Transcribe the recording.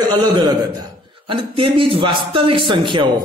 અલગ અલગ હતા અને તે બીજ વાસ્તવિક સંખ્યાઓ.